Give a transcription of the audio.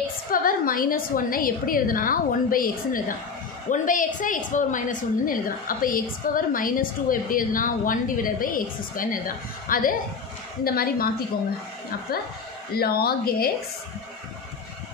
X power minus ஒன்னை எப்படி எழுதுனா ஒன் பை எக்ஸ்னு எழுதலாம். ஒன் பை எக்ஸை X power minus ஒன்னு எழுதலாம். அப்போ X power minus two எப்படி எழுதலாம்? One divided by X ஸ்கொயர்னு எழுதலாம். அது இந்த மாதிரி மாற்றிக்கோங்க. அப்போ லாக் எக்ஸ்.